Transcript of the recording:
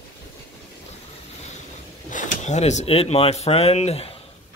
That is it, my friend.